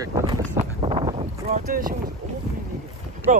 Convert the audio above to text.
Bro, I thought this shit was over, nigga. Bro.